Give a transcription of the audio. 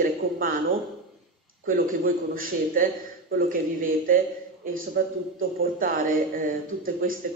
Con mano quello che voi conoscete, quello che vivete e soprattutto portare tutte queste